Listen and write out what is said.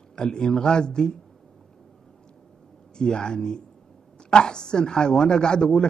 الإنغاز دي يعني أحسن حاجة، وأنا قاعد أقول.